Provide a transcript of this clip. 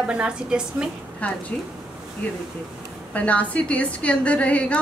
Banarasi test में। हाँ जी, ये देखिए बनारसी टेस्ट के अंदर रहेगा।